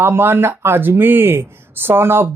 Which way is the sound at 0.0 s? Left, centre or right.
Right.